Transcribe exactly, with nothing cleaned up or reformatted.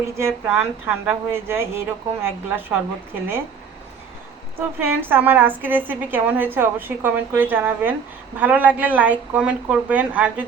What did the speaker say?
কলিজায় প্রাণ ঠান্ডা হয়ে যায় এইরকম এক গ্লাস শরবত খেলে। তো ফ্রেন্ডস, আমার আজকের রেসিপি কেমন হয়েছে অবশ্যই কমেন্ট করে জানাবেন। ভালো লাগলে লাইক কমেন্ট করবেন। আর যদি